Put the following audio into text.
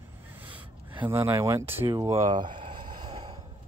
And then I went to